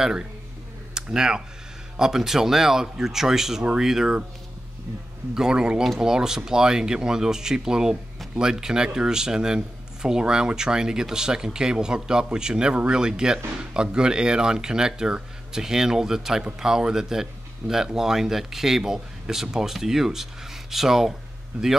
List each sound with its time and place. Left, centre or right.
0.0 s speech: centre
5.3 s speech: centre
21.5 s speech: right